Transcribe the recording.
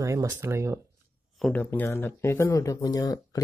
Ayo Mas Leo udah punya anak. Ini kan udah punya.